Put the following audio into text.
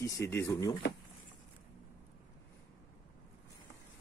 Ici, c'est des oignons.